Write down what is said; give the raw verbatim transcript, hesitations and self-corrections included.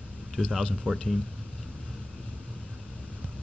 two thousand fourteen.